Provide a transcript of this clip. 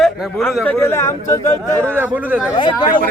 नाही, बोलू द्या, बोलू आमचं गेलं, आमचं जळतंय. बोलू द्या, बोलू द्या. काय?